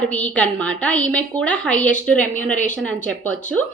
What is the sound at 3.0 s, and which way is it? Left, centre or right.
Speech, centre.